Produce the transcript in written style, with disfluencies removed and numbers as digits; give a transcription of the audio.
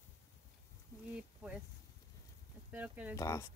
Y pues espero que les guste.